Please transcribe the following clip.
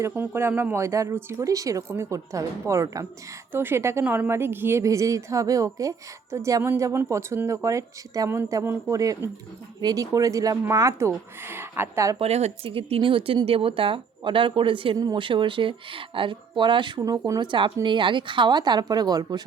যেরকম করে আমরা ময়দার লুচি করি সেরকমই করতে হবে পরোটা। তো সেটাকে নর্মালি ঘিয়ে ভেজে দিতে হবে ওকে। তো যেমন যেমন পছন্দ করে তেমন তেমন করে রেডি করে দিলাম। মা তো, আর তারপরে হচ্ছে কি তিনি হচ্ছেন দেবতা, অর্ডার করেছেন বসে বসে। আর পড়াশুনো কোনো চাপ নেই, আগে খাওয়া তারপরে গল্প।